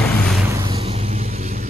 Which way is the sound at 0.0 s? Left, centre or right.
Centre.